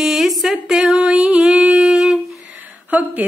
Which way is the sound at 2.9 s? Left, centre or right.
Right.